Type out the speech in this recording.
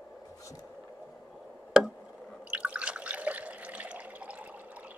(no speech)